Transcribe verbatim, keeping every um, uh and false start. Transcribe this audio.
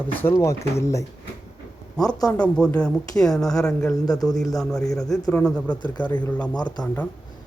செல்வாக்கு இல்லை. மார்த்தாண்டம் போன்ற முக்கிய நகரங்கள் இந்த தொகுதியில் தான் வருகிறது. திருவனந்தபுரத்திற்கு அருகிலுள்ள மார்த்தாண்டம்.